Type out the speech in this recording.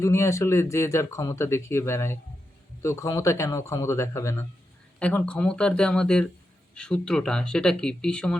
দুনিয়া আসলে যে যার ক্ষমতা দেখিয়ে বেড়ায়, তো ক্ষমতা কেন ক্ষমতা দেখাবে না? এখন ক্ষমতার যে আমাদের সূত্রটা সেটা কি? পি সমান।